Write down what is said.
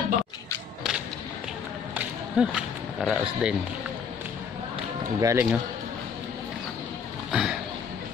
Karaos din. Ang galing, oh.